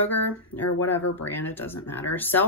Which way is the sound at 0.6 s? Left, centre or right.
Left.